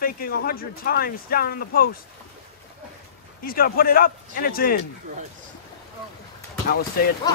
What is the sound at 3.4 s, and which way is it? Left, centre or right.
Speech, left.